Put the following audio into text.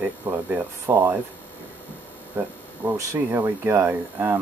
Back by about 5, but we'll see how we go.